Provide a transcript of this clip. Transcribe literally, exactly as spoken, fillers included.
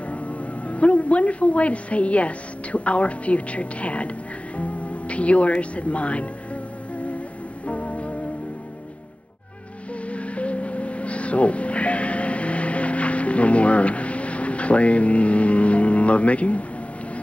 What a wonderful way to say yes to our future, Tad. To yours and mine. So, no more plain lovemaking?